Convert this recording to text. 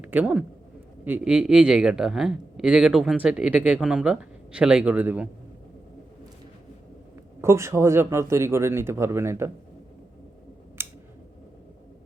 কেমন? এই জায়গাটা, হ্যাঁ, এই জায়গাটা ওপেন সাইড, এটাকে এখন আমরা সেলাই করে দেব। খুব সহজে আপনারা তৈরি করে নিতে পারবেন এটা।